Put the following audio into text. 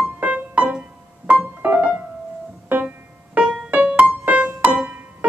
(no speech)